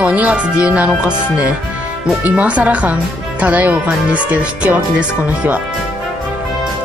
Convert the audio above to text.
2月17日っすね。もう今更感漂う感じですけど、引き分けです、この日は。